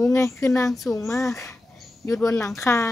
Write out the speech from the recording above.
ไง คือนางสูงมาก อยู่บนหลังคา